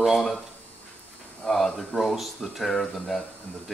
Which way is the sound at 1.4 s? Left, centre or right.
Centre.